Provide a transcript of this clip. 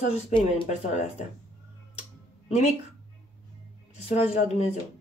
Să ajuți pe nimeni în persoanele astea. Nimic. Să se roage la Dumnezeu.